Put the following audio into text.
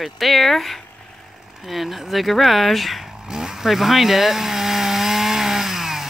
Right there, and the garage right behind it.